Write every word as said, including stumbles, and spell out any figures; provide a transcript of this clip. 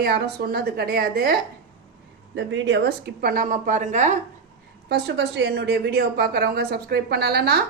யாரும் சொன்னது கிடையாது. இந்த வீடியோவை ஸ்கிப் பண்ணாமல் பாருங்கள். ஃபஸ்ட்டு ஃபஸ்ட்டு என்னுடைய வீடியோவை பார்க்குறவங்க சப்ஸ்கிரைப் பண்ணலைன்னா.